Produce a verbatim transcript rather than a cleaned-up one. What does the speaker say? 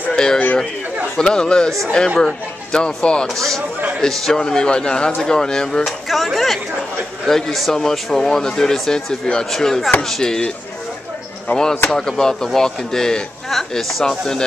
Area. But nonetheless, Amber Dawn Fox is joining me right now. How's it going, Amber? Going good. Thank you so much for wanting to do this interview. I truly appreciate it. I want to talk about The Walking Dead. Uh-huh. It's something that